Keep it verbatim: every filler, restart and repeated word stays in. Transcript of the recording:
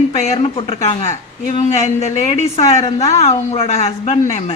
பெயர்னு போட்டிருக்காங்க. இவங்க இந்த லேடிஸாக இருந்தால் அவங்களோட ஹஸ்பண்ட் நேமு.